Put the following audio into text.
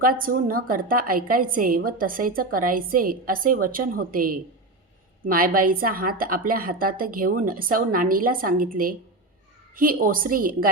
चू न करता ऐकायचे व तसेच करायचे असे वचन होते. मायबाईचा हात आपल्या हातात घेऊन सौ नानीला सांगितले, ही ओसरी.